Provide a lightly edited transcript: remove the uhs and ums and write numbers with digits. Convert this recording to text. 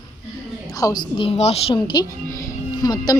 House దీని వాష్రూమ్కి మొత్తం.